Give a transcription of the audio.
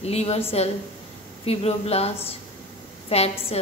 Liver cell, fibroblast, fat cell.